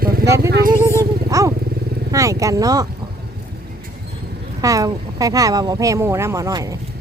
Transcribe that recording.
เด็ดเอ้า หายกันเนาะ คล้ายๆว่าบ่แพ้หมู่นะหมอหน่อยนี่